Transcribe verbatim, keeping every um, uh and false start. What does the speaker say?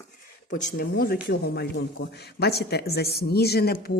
Почнемо з цього малюнку. Бачите, засніжене поле.